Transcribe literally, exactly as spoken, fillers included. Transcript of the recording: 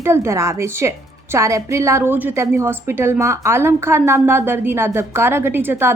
ધરાવે છે. ચાર એપ્રિલના રોજ તેમની હોસ્પિટલમાં આલમ ખાન નામના દર્દીના ધબકારા ઘટી જતા.